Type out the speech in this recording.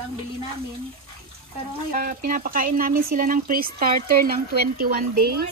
Ang bili namin. Pero ngayon, pinapakain namin sila ng pre-starter ng 21 days.